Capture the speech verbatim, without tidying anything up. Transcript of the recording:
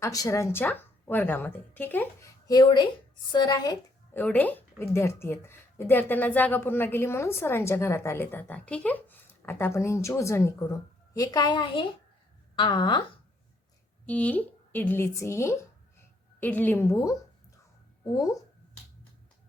अक्षरांच्या वर्गामध्ये. ठीक आहे. हे एवढे सर आहेत, एवढे विद्यार्थी आहेत. विद्यार्थ्यांना जागा पूर्ण केली म्हणून सरांच्या घरात आलेत आता. ठीक आहे. आता आपण यांची उजळणी करू. हे काय आहे? आ, ई, इडलीची ई, इडलिंबू, उ.